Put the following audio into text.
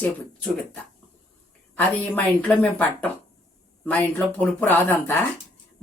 చూపిస్తా. అది మా ఇంట్లో మేము పట్టం, మా ఇంట్లో పులుపు రాదంతా.